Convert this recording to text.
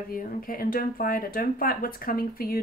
of you, okay? And don't fight it. Don't fight what's coming for you.